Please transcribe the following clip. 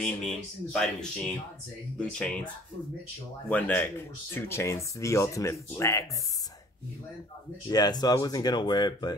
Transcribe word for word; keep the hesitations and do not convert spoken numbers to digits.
Lean Mean, Fighting Machine, blue chains, one neck, two chains, the ultimate flex. Yeah, so I wasn't gonna wear it, but.